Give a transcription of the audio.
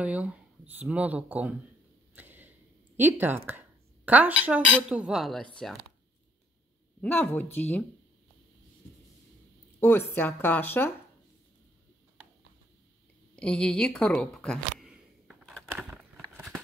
З молоком. І так, каша готувалася на воді. Ось ця каша, її коробка.